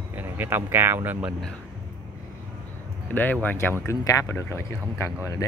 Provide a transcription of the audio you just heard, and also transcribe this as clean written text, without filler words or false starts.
Cái này cái tông cao nên mình cái đế quan trọng là cứng cáp là được rồi, chứ không cần gọi là đế.